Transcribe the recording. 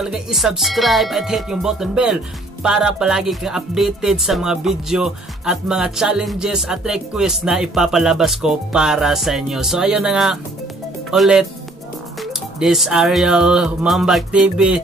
Talaga i-subscribe at hit yung button bell para palagi kang updated sa mga video at mga challenges at request na ipapalabas ko para sa inyo. So ayun na nga ulit, this Ariel Mambak TV.